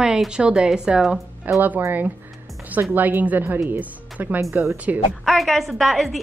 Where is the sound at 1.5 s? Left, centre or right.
Right.